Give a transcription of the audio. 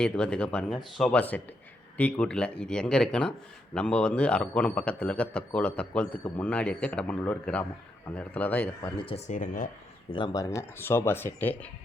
இது வந்துக்க பாருங்கள், sofa set tea கூட்டில். இது எங்கே இருக்குன்னா நம்ம வந்து அரக்கோணம் பக்கத்தில் இருக்க தக்கோலத்துக்கு முன்னாடி இருக்க கடமநல்லூர் கிராமம். அந்த இடத்துல தான் இதை ஃபர்னிச்சர் செய்கிறாங்க. இதெல்லாம் பாருங்கள், சோபா செட்டு.